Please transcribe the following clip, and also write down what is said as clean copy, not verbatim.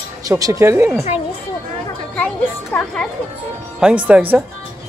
Çok şeker değil mi? Hangisi daha küçük? Hangisi daha güzel?